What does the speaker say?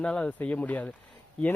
என்னால் அதை செய்ய முடியாது.